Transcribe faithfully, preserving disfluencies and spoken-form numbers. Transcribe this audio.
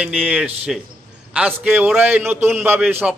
নিয়ে এসছে। আজকে ওরাই নতুনভাবে সব।